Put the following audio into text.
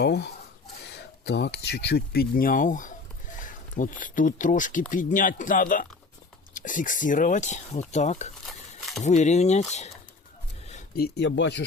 Так, чуть-чуть підняв. От тут трошки підняти треба. Фіксувати. Отак. Вирівняти. І я бачу,